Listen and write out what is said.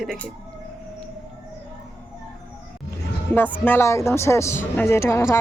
দেখি। ব্যাস, মেলা একদম শেষ। এই যে এখানে।